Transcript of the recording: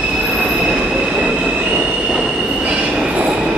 (no speech)